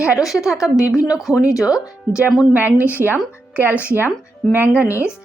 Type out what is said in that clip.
ঢেঁড়সে থাকা বিভিন্ন খনিজ যেমন magnesium, calcium, manganese.